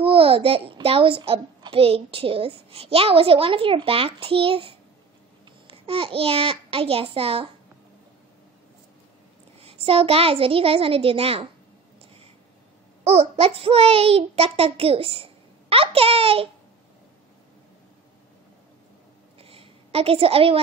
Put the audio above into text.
Cool, that was a big tooth. Yeah, was it one of your back teeth? Yeah, I guess so. So guys, what do you guys want to do now? Oh, let's play Duck Duck Goose. Okay. Okay, so everyone.